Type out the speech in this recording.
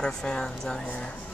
Fans out here.